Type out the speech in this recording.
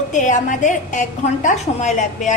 হতে আমাদের 1 ঘন্টা সময় লাগবে।